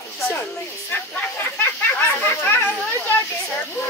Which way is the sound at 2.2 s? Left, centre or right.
Left.